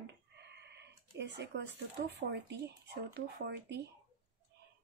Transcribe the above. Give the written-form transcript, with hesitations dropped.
Is equals to 240. So, 240.